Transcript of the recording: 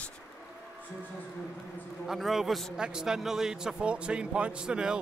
And Rovers extend the lead to 14 points to nil.